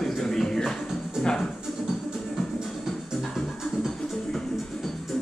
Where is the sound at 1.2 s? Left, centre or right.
Centre.